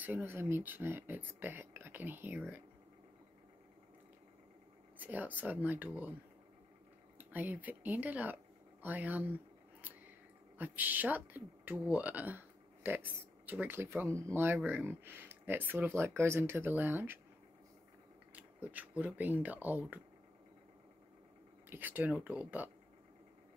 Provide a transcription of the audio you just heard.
As soon as I mention it, it's back. I can hear it. It's outside my door. I've ended up, I've shut the door that's directly from my room that sort of like goes into the lounge, which would have been the old external door, but